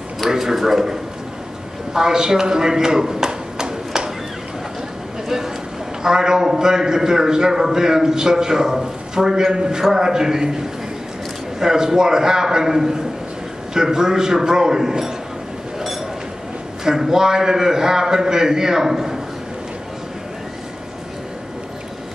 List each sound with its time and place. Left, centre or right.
0.3 s a man's voice: centre
2.0 s a sound: right
6.0 s a man's voice: centre
11.6 s a man's voice: right
16.8 s a man's voice: centre